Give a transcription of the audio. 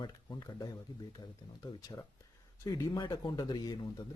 Account ಕಡ್ಡಾಯವಾಗಿ ಬೇಕಾಗುತ್ತೆ ಅನ್ನುವಂಥ ವಿಚಾರ. ಸೊ ಈ ಡಿಮ್ಯಾಟ್ ಅಕೌಂಟ್ ಅಂದ್ರೆ ಏನು ಅಂತಂದ್ರೆ,